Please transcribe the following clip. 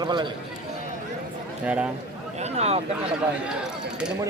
ఏడా?